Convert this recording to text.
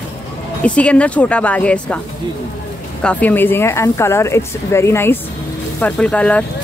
इसी के अंदर छोटा बैग है इसका, काफ़ी अमेजिंग है। And colour it's very nice, purple colour.